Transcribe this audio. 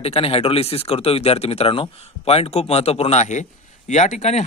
ठिकाणी हायड्रोलिसिस करतो. विद्यार्थी मित्रांनो, पॉईंट खूप महत्वपूर्ण आहे. या ठिकाणी.